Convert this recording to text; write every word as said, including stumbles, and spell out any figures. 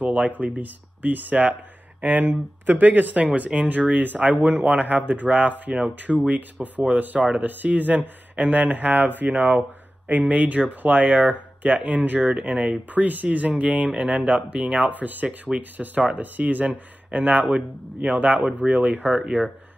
Will likely be, be set. And the biggest thing was injuries. I wouldn't want to have the draft, you know, two weeks before the start of the season and then have, you know, a major player get injured in a preseason game and end up being out for six weeks to start the season. And that would, you know, that would really hurt your,